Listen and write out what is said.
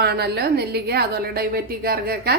ആണല്ലോ നെല്ലിക്ക. അതുപോലെ ഡയബറ്റിക്കാർക്കൊക്കെ.